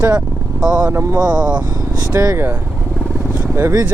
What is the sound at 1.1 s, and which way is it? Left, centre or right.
Speech, right.